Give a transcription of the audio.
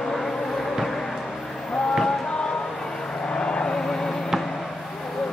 (no speech)